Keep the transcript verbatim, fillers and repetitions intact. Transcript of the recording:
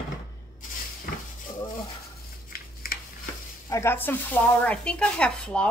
Oh. I got some flour. I think I have flour.